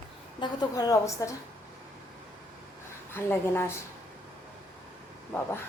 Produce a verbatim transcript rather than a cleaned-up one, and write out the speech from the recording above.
দেখো তো ঘরের অবস্থাটা, ভাল লাগে না আর বাবা।